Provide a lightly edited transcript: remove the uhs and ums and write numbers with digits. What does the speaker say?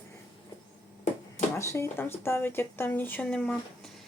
Нащо її там ставить, як там нічого нема.